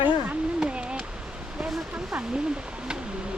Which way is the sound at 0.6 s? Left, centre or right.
Right.